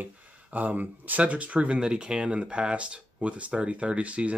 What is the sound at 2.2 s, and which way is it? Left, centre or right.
Speech, right.